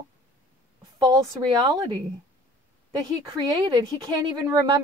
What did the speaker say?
false reality that he created. He can't even remember.